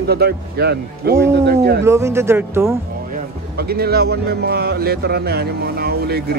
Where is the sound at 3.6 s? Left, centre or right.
Right.